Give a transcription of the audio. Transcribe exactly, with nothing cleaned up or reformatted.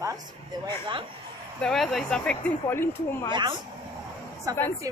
The weather. The weather is affecting Pauline too much. Yeah. It's affecting.